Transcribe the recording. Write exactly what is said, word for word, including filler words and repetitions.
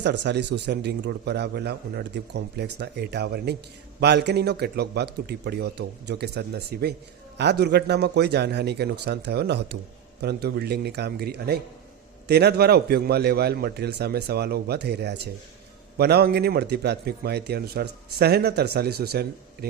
Tarsali Susen ring road પર આવેલા ઉનડદીપ કોમ્પ્લેક્સના એ ટાવરની બાલ્કનીનો કેટલોક ભાગ તૂટી પડ્યો હતો. જો કે સદનસીબે આ દુર્ઘટનામાં કોઈ જાનહાનિ કે નુકસાન થયું ન હતું, પરંતુ બિલ્ડિંગની કામગીરી અને તેના દ્વારા ઉપયોગમાં લેવાયેલ મટીરીયલ સામે સવાલો ઊભા થઈ રહ્યા છે. બનાવ અંગેની મળતી પ્રાથમિક માહિતી અનુસાર શહેરના તરસાલી સુસેન રિંગ